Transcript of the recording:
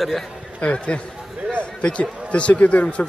Ya. Evet. Peki. Teşekkür ediyorum. Çok.